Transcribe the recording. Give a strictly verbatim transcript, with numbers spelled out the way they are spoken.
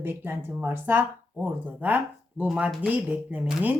Beklentin varsa orada da bu maddi beklemenin.